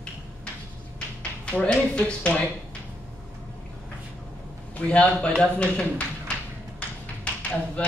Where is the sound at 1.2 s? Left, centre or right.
Centre.